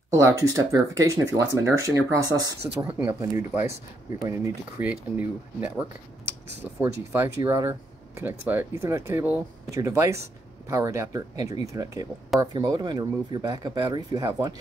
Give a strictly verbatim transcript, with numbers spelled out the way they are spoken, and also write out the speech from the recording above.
Allow two-step verification if you want some inertia in your process. Since we're hooking up a new device, we're going to need to create a new network. This is a four G, five G router. Connects via Ethernet cable. Get your device, power adapter, and your Ethernet cable. Power up your modem and remove your backup battery if you have one.